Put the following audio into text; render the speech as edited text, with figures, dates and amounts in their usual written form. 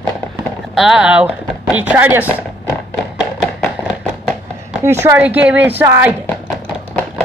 Uh-oh. He's trying to get inside.